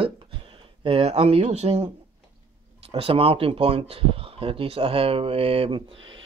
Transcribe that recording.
I'm using as a mounting point this I have.